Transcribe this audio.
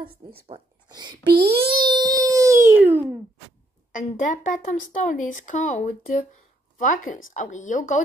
And that bedtime story is called Vikings of You Go.